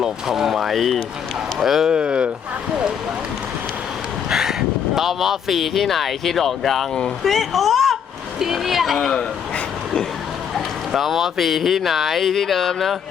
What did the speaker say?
หลบทำไม เออ ตม.4ที่ไหนคิดออกยัง พี่โอ้ ที่นี่อะไร ตม.4ที่ไหนที่เดิมนะ